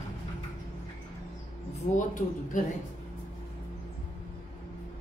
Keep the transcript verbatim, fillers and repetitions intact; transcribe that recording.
Voou tudo, peraí.